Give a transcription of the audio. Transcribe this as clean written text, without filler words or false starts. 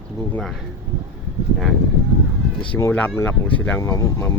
Bunga. Yan. Simula na po silang.